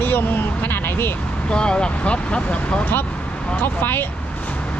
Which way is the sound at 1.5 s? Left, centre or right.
Centre.